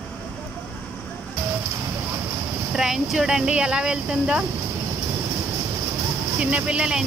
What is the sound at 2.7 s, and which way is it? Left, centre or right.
Speech, centre.